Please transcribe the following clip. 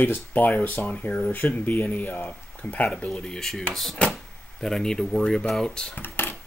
Latest BIOS on here. There shouldn't be any compatibility issues that I need to worry about.